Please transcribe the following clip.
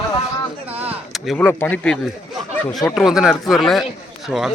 எவ்வளோ பனி பெய்யுது. ஸோ சொட்டர் வந்து நான் எடுத்து வரல. ஸோ.